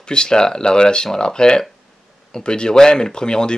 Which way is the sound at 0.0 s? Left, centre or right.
Left.